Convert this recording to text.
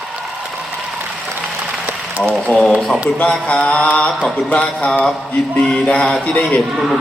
โอ้โห ขอบคุณมากครับ ขอบคุณมากครับ ยินดีนะฮะที่ได้เห็นคุณ